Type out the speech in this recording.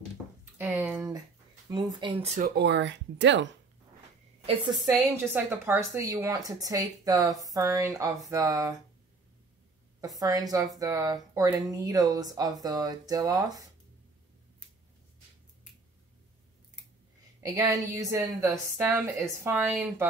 And move into our dill. It's the same, just like the parsley. You want to take the fern of the ferns of the, or the needles of the dill off. Again, using the stem is fine, but